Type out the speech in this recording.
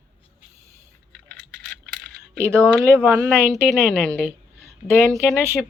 ఇది ఓన్లీ 199 అండి. దేనికైనా షిప్.